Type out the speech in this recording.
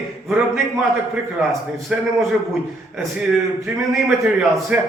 Виробник маток прекрасний, все не може бути. Племінний матеріал, все.